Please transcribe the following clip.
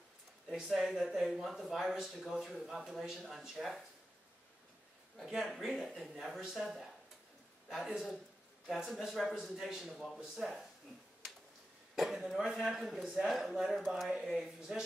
They say that they want the virus to go through the population unchecked. Again, read it. They never said that. That's a misrepresentation of what was said. In the Northampton Gazette, a letter by a physician.